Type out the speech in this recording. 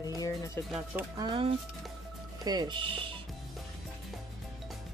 Layer na sad nato ang fish.